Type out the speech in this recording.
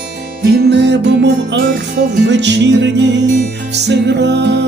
І небо, мов арфа в вечірній, все грає.